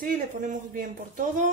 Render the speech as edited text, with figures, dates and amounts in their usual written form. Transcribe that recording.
Sí, le ponemos bien por todo.